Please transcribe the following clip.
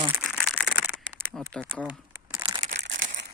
Отака.